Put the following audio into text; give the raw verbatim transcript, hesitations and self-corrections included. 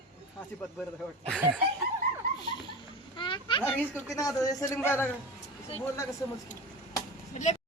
अजिबात बरं नाही वाटत. नहीं, इसको कितना आता है सलीम भाई लगा बोलना का समझ की.